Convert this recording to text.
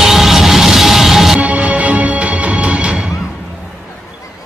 (no speech)